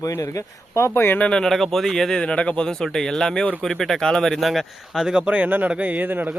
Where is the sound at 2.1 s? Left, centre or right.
Left; by 4.6 s centre.